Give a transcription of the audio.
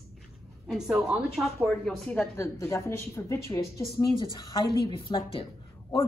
And so on the chalkboard, you'll see that the definition for vitreous just means it's highly reflective or